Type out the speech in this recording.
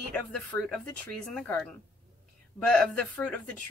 Eat of the fruit of the trees in the garden, but of the fruit of the